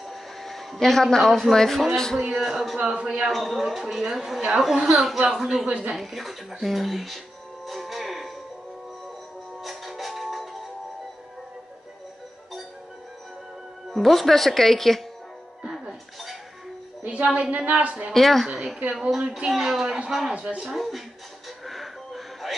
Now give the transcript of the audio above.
Jij gaat naar Alphen Fonds. Voor je, ook wel voor jou bedoel ik, voor jou ook wel genoeg is, denk ik. Ja. Bosbessencakeje. Okay. Die zag ik ernaast liggen. Ja. Ik won nu €10 in de schoonheidswedstrijd.